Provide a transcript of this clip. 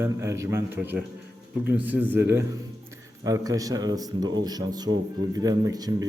Ben Ercüment Hoca. Bugün sizlere arkadaşlar arasında oluşan soğukluğu gidermek için bir